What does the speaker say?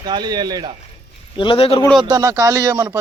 ఖాళీ చేయలేడా? ఇళ్ళ దగ్గర కూడా వద్దన్న, ఖాళీ చేయమని.